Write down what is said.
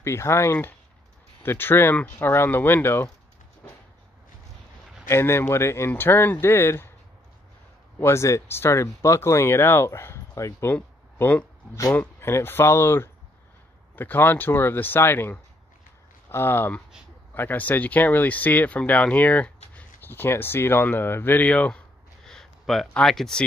Behind the trim around the window. And then what it in turn did was it started buckling it out, like boom, boom, boom, and it followed the contour of the siding. Like I said, you can't really see it from down here. You can't see it on the video, but I could see.